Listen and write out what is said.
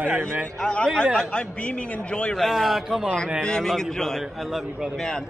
Here, man. I'm beaming in joy right now. Come on, man. I love you, brother. I love you, brother. Man.